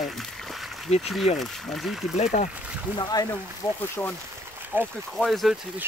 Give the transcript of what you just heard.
Wird schwierig. Man sieht, die Blätter sind nach einer Woche schon aufgekräuselt. Ist